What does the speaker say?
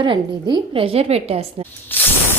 అండి, ఇది ప్రెషర్ పెట్టేస్తున్నాను.